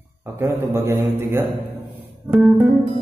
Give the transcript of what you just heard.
Oke, untuk bagian yang ketiga.